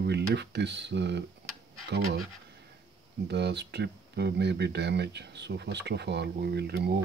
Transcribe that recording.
We lift this cover, the strip may be damaged. So first of all we will remove.